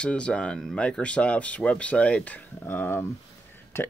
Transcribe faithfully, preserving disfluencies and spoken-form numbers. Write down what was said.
On Microsoft's website, um,